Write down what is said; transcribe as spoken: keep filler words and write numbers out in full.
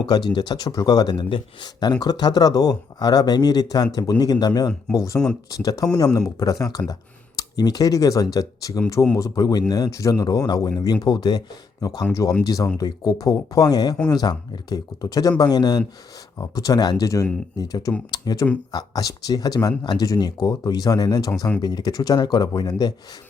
까지 이제 차출 불가가 됐는데 나는 그렇다 하더라도 아랍에미리트한테 못 이긴다면 뭐 우승은 진짜 터무니없는 목표라 생각한다. 이미 K리그에서 진짜 지금 좋은 모습 보이고 있는 주전으로 나오고 있는 윙포워드에 광주 엄지성도 있고 포, 포항의 홍윤상 이렇게 있고 또 최전방에는 어, 부천의 안재준이 좀 이게 좀 아, 아쉽지 하지만 안재준이 있고 또 이선에는 정상빈 이렇게 출전할 거라 보이는데.